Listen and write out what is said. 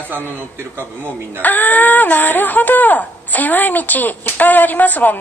さんの乗ってるカブもみんな。ああ、なるほど。狭い道いっぱいありますもん。